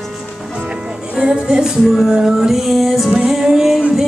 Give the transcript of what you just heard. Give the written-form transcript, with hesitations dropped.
If this world is wearing